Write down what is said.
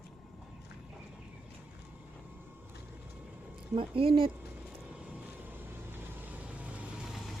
Mainit.